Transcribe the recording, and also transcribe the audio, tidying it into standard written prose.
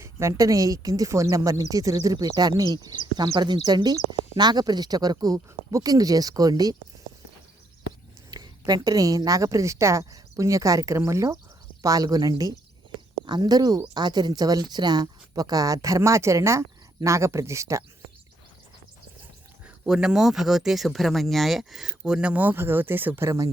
వెంటనే ఈ కింది ఫోన్ నెంబర్ నుంచి తిరుదిరి పీఠాన్ని సంప్రదించండి. నాగప్రతిష్ఠ కొరకు బుకింగ్ చేసుకోండి. వెంటనే నాగప్రతిష్ఠ పుణ్య కార్యక్రమంలో పాల్గొనండి. అందరూ ఆచరించవలసిన ఒక ధర్మాచరణ నాగప్రతిష్ఠ. ఓం నమో భగవతే సుబ్రహ్మణ్యాయ. ఓం నమో భగవతే సుబ్రహ్మణ్యాయ.